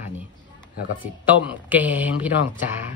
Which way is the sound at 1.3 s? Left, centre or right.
Centre.